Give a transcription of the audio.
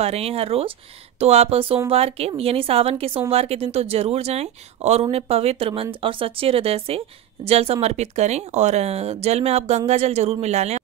पा रहे हैं हर रोज़, तो आप सोमवार के यानी सावन के सोमवार के दिन तो ज़रूर जाएं और उन्हें पवित्र मन और सच्चे हृदय से जल समर्पित करें। और जल में आप गंगा जल ज़रूर मिला लें।